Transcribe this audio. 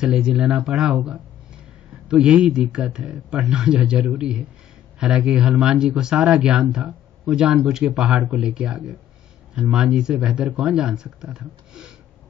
सेलेजिलेना पढ़ा होगा। तो यही दिक्कत है, पढ़ना जो जरूरी है। हालांकि हनुमान जी को सारा ज्ञान था, वो जानबूझ के पहाड़ को लेके आ गए। हनुमान जी से बेहतर कौन जान सकता था।